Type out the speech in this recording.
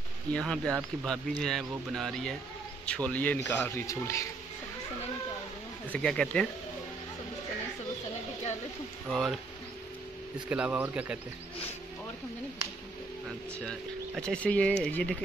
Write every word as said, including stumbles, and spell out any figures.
यहाँ पे आपकी भाभी जो है वो बना रही है, छोलिए निकाल रही छोली। इसे क्या कहते हैं? और इसके अलावा और क्या कहते हैं? और नहीं। अच्छा अच्छा, इसे ये ये देखें।